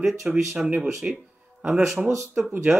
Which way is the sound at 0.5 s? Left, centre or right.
Centre.